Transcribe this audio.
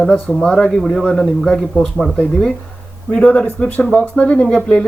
ಸುಮಾರಾಗಿ ವಿಡಿಯೋಗಳನ್ನು ನಿಮಗಾಗಿ ಪೋಸ್ಟ್ ಮಾಡ್ತಾ ಇದ್ದೀವಿ. ವಿಡಿಯೋದ ಡಿಸ್ಕ್ರಿಪ್ಷನ್ ಬಾಕ್ಸ್ನಲ್ಲಿ ನಿಮಗೆ ಪ್ಲೇ.